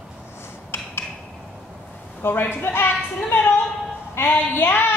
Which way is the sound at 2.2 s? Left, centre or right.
Left.